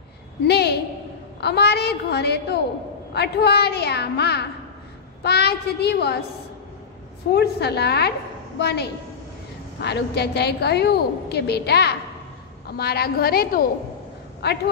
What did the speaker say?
ને અમારે ઘરે તો અઠવાડિયામાં 5 દિવસ ફ્રૂટ સલાડ બને. ફારૂક ચાચાએ કહ્યું કે બેટા, અમારા ઘરે તો